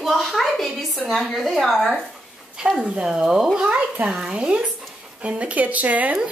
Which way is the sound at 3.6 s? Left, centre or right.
Right.